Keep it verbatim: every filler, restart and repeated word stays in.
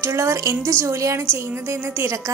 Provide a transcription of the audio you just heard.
മറ്റുള്ളവർ എന്ത് ജോലിയാണ് ചെയ്യുന്നത് എന്ന് തിരക്കാ.